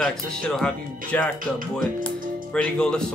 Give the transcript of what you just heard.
This shit'll have you jacked up, boy. Ready to go lift some.